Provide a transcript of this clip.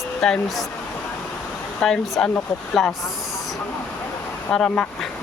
Times ano ko plus para.